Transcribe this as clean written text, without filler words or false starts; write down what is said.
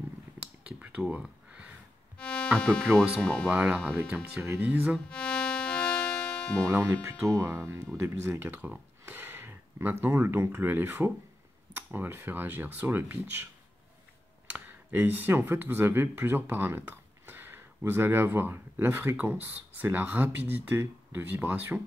Qui est plutôt un peu plus ressemblant. Voilà, avec un petit release. Bon, là, on est plutôt au début des années 80. Maintenant, donc le LFO, on va le faire agir sur le pitch. Et ici, en fait, vous avez plusieurs paramètres. Vous allez avoir la fréquence, c'est la rapidité de vibration.